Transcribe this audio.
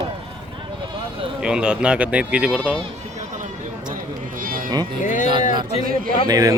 ಈ ಒಂದು 14-15 ಕೆಜಿ ಬರ್ತಾವ. ಹ್ಞೂ, 15.